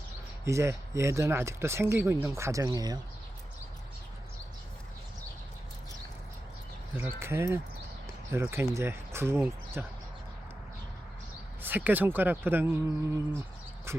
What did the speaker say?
이제 얘들은 아직도 생기고 있는 과정이에요. 이렇게 이제 굵은 새끼손가락보다.